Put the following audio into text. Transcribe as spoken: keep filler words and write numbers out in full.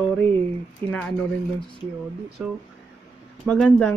Story, inaano rin doon sa C O D. So, magandang.